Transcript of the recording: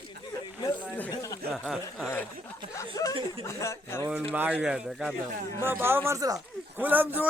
అవును, మాకు కథ. మా బావ మనుషుల కులం చూడ.